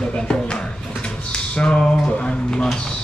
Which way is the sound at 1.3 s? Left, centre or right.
Left.